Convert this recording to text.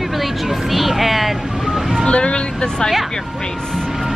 Really juicy and it's literally the size of your face.